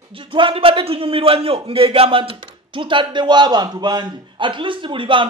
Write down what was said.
Twandibadde tunyumirwa nnyo ng'egamba nti tutaddewo abantu bangi, at least buli bantu.